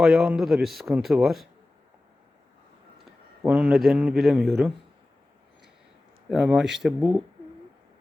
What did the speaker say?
Ayağında da bir sıkıntı var. Onun nedenini bilemiyorum. Ama işte bu.